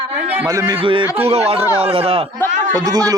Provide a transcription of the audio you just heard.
మళ్ళీ మీకు ఎక్కువగా వాటర్ కావాలి కదా, పొద్దుగూకులు.